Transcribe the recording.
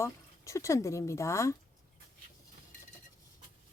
추천드립니다.